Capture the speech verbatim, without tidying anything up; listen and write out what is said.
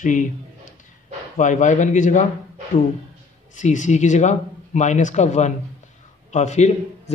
Three, Y Y one की जगह to, सी सी की जगह माइनस का वन और फिर।